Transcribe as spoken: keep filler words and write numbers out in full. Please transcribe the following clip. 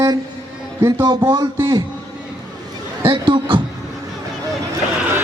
কিন্তু বলটি একটু।